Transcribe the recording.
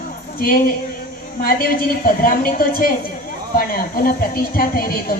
જે મહાદેવજીની પધરામણી તો છે જ, પણ પુનઃ પ્રતિષ્ઠા થઈ રહી તો.